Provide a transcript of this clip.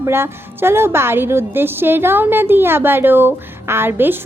আমরা চলো বাড়ির উদ্দেশ্যে রওনা দিই আবারও। আর বেশ।